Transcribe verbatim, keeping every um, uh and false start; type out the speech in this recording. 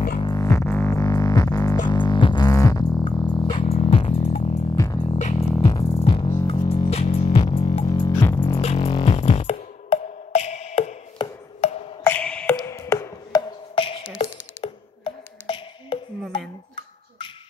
Сейчас. Момент.